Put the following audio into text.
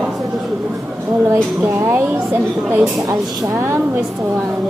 Alright guys, andito tayo sa Al Sham Restaurant.